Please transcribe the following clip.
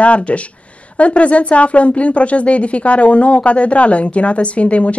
Argeș. În prezent se află în plin proces de edificare o nouă catedrală închinată Sfintei Mucenici.